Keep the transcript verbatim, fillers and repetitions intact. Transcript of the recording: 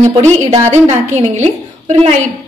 മഞ്ഞപ്പൊടി ഇടാതെ ഉണ്ടാക്കുകയാണെങ്കിൽ ഒരു ലൈറ്റ്